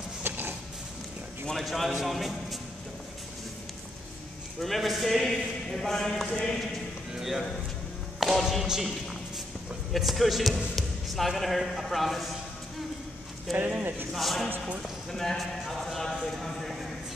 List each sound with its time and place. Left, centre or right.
0.2 s a sound: right
1.5 s speech: centre
4.6 s speech: centre
7.2 s music: centre
8.2 s speech: centre
9.9 s speech: centre
13.5 s speech: centre
15.7 s clip-clop: centre
16.3 s a sound: centre